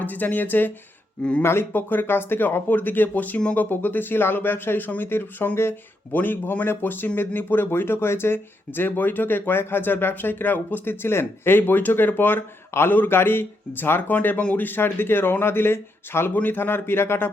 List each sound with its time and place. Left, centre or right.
0.0 s speech: left